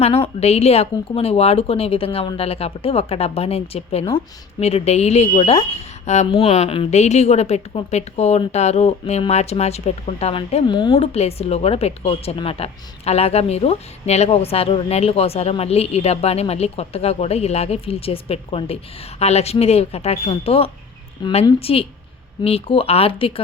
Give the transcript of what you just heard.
మనం డైలీ ఆ కుంకుమని వాడుకునే విధంగా ఉండాలి కాబట్టి ఒక డబ్బా నేను చెప్పాను. మీరు డైలీ కూడా పెట్టుకుంటారు, మేము మార్చి మార్చి పెట్టుకుంటామంటే 3 ప్లేసుల్లో కూడా పెట్టుకోవచ్చు అనమాట. అలాగా మీరు నెలకు ఒకసారి, 2 నెలలకు ఒకసారి మళ్ళీ ఈ డబ్బాని మళ్ళీ కొత్తగా కూడా ఇలాగే ఫిల్ చేసి పెట్టుకోండి. ఆ లక్ష్మీదేవి కటాక్షంతో మంచి మీకు ఆర్థిక.